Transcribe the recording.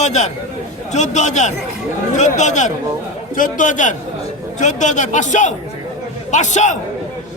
হাজার, 14,000, 14,000, 14,000, 14,500, 500।